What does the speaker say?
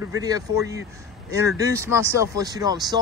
Video for you, introduce myself, let you know I'm